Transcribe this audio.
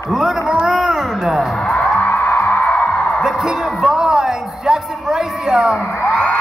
Luna Maroon. The King of Vines, Jackson Brazier.